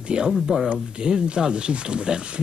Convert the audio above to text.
Det är inte alldeles utomordentligt.